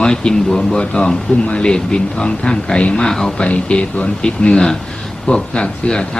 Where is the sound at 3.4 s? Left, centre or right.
Left.